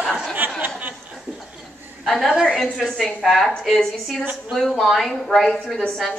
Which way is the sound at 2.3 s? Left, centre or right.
Centre.